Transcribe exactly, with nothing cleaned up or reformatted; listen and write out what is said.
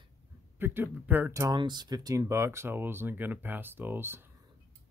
Picked up a pair of tongs, fifteen bucks. I wasn't gonna pass those.